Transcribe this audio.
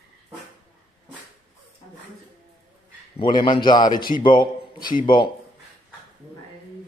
Vuole mangiare cibo, cibo.